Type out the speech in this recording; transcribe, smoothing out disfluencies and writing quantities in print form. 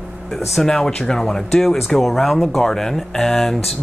So now what you're going to want to do is go around the garden and